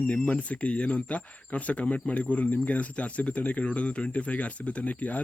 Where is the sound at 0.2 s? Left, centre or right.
Left.